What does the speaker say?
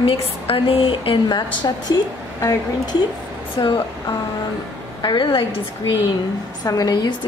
Mix honey and matcha tea, green tea. So I really like this green, so I'm gonna use